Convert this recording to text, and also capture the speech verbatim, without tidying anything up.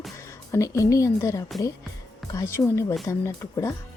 અને એની અંદર આપણે કાજુ અને બદામના ટુકડા.